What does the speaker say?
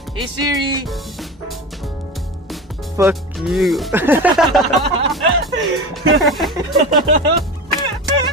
Hey Siri! Fuck you.